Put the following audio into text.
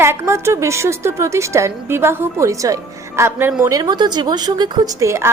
একমাত্র বিশ্বস্ত প্রতিষ্ঠান বিবাহ পরিচয়। আপনার মনের মতো জীবনসঙ্গী খুঁজতে।